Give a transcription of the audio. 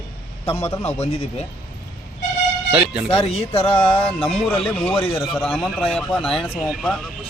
ತಮ್ಮ ಹತ್ರ ನಾವು ಬಂದಿದ್ದೀವಿ. ಸರಿ. ಸರ್, ಈ ಥರ ನಮ್ಮೂರಲ್ಲಿ ಮೂವರಿದ್ದಾರೆ ಸರ್, ಹನುಮಂತರಾಯಪ್ಪ, ನಾರಾಯಣ ಸ್ವಾಮಪ್ಪ.